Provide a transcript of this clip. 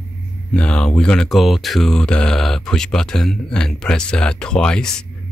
Now we're gonna go to the push button and press twice.